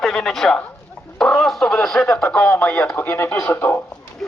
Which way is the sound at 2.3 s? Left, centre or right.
Centre.